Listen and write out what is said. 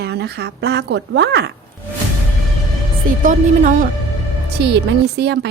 แล้วนะคะ ปรากฏว่า สี่ต้นที่แม่น้อง ฉีดแมกนีเซียมไป